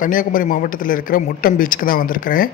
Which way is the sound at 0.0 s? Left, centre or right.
Left.